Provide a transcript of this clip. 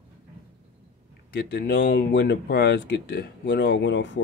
Get the known, win the prize, get the winner or winner 4.